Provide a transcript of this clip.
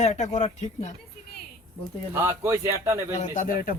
এটা করা ঠিক না বলতে গেলে। হ্যাঁ কইছে একটা নেবে। তাদের এটা।